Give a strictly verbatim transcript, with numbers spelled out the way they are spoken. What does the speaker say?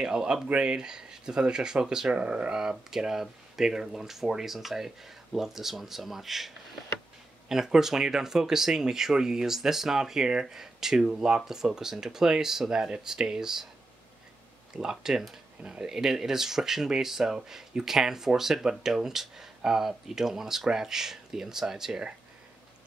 I'll upgrade the Feather Touch Focuser or uh, get a bigger Lunt forty since I love this one so much. And of course, when you're done focusing, make sure you use this knob here to lock the focus into place so that it stays locked in. You know, it, it is friction based, so you can force it, but don't. Uh, you don't want to scratch the insides here.